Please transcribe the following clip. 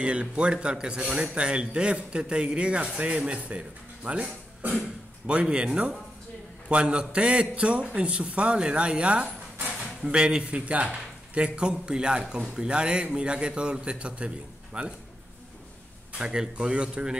Y el puerto al que se conecta es el dev TTY CM0, ¿vale? Voy bien, ¿no? Cuando esté esto enchufado le dais a verificar, que es compilar. Compilar es mira que todo el texto esté bien, ¿vale? O sea, que el código esté bien.